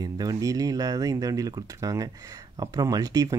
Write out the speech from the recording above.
எந்த வண்டியிலையும் இல்லாத இந்த வண்டியில் கொடுத்துருக்காங்க. அப்புறம் மல்டி.